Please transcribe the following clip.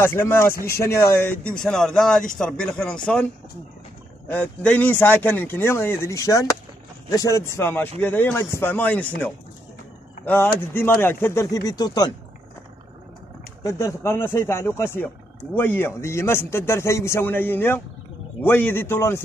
Ɛeslama s les chaînes i d-yusan ɣer da, ad ikter Rebbi lxir-nsen. D ayen i nesɛa kan nekni, d les chaînes. D acu ara d-sfehmeɣ cwiya dayi, ad d-sfehmeɣ ayen ssneɣ. Ad d-dimariɣ deg taddart Ibituṭen. Taddart qqaren-as Ayt Ɛli Uqasi. Wayi d yemma-s n taddart ay usawen ayini. Wayi d iṭulan.